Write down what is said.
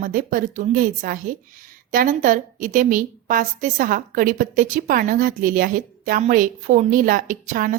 परतून घ्यायचं आहे. त्यानंतर इथे मी 5 ते 6 कढीपत्त्याची पानं घातलेली आहेत, त्यामुळे फोडणीला एक छान.